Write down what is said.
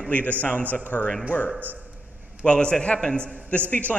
The sounds occur in words. Well, as it happens, the speech